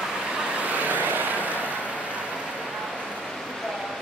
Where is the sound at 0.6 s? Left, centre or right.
Right.